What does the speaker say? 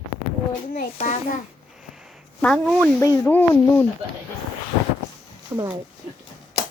โอ้ยไหนปาร์กอะ ปาร์คนู่นไปอยู่นู่นนู่น ทำอะไร